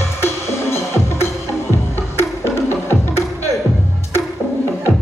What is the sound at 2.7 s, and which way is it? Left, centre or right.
Music, left.